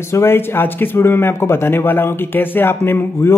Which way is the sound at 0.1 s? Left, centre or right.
Left.